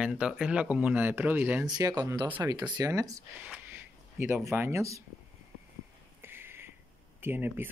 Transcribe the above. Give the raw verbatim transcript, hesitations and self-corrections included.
Es la comuna de Providencia con dos habitaciones y dos baños. Tiene piso.